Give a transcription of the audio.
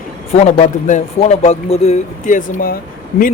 ஃபோனை பார்த்துருந்தேன். ஃபோனை பார்க்கும்போது வித்தியாசமாக மீன்.